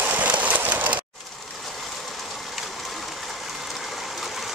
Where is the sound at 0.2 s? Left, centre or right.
Right.